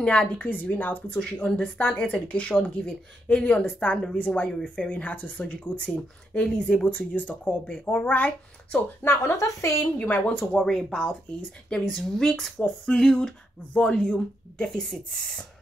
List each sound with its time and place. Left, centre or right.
0.3 s speech: left; by 6.9 s centre
6.9 s speech: left
9.0 s a woman's voice: left
9.9 s speech: left
10.6 s speech: centre